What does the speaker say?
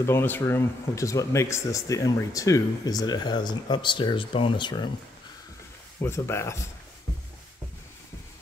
The bonus room, which is what makes this the Emery 2, is that it has an upstairs bonus room with a bath.